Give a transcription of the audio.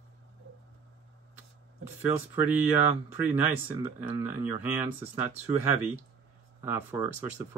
It feels pretty nice in your hands. It's not too heavy, especially for